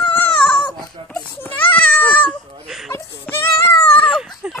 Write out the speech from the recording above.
Snow! Snow!